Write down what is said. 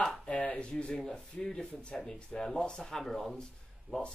That is using a few different techniques there. Lots of hammer-ons, lots